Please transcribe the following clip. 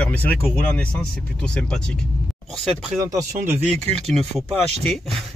Mais c'est vrai que rouler en essence, c'est plutôt sympathique. Pour cette présentation de véhicules qu'il ne faut pas acheter.